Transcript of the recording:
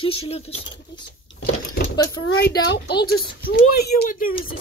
Of the service. But for right now, I'll destroy you in the resistance.